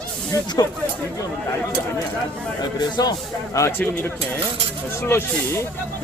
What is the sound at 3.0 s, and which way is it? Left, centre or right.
Speech, left.